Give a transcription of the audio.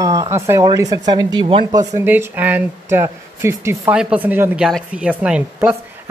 As I already said, 71% and 55% on the Galaxy S9 Plus.